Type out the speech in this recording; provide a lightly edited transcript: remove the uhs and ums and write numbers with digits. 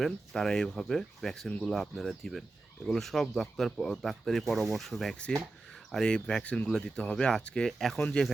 তারা এইভাবে ভ্যাকসিনগুলো আপনারা দিবেন। এগুলো সব ডাক্তারি পরামর্শ ভ্যাকসিন। আর এই ভ্যাকসিনগুলো দিতে হবে আজকে। এখন যে।